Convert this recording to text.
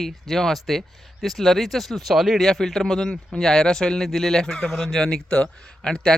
जेव्हा असते ते स्लरीचं सॉलिड या फिल्टरमधून, म्हणजे आयरा सॉईलने दिलेल्या फिल्टरमधून जेव्हा निघतं आणि त्या.